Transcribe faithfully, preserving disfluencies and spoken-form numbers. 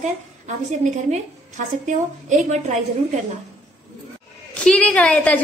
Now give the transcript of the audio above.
आप इसे अपने घर में खा सकते हो, एक बार ट्राई जरूर करना। खीरे का रायता।